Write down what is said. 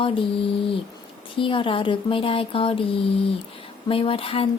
ดี ที่ระลึกไม่ได้ก็ดี ไม่ว่าท่าน